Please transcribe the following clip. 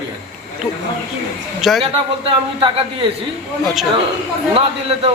তো জায়গাটা বলতে আমি টাকা দিয়েছি। আচ্ছা। না দিলে তো।